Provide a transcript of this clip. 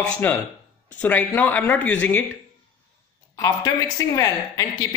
Optional. So right now I'm not using it. After mixing well and keeping